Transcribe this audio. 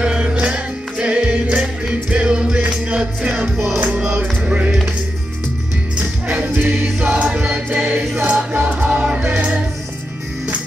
Servant David rebuilding the temple of praise. And these are the days of the harvest.